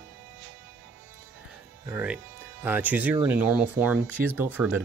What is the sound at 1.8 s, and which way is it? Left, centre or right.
Speech, centre.